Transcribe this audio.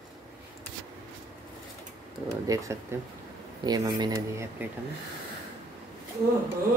तो देख सकते हो ये मम्मी ने दी है प्लेट हमें।